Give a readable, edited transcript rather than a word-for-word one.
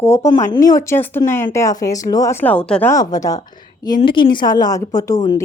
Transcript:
కోపం అన్నీ వచ్చేస్తున్నాయంటే ఆ ఫేజ్లో అసలు అవుతుందా అవ్వదా, ఎందుకు ఇన్నిసార్లు ఆగిపోతూ ఉంది.